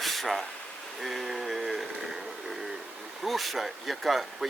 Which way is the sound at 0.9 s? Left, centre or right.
Centre.